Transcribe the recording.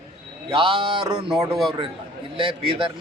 ಯಾರು ನೋಡುವವರಿಲ್ಲ. ಇಲ್ಲೇ ಬೀದರ್.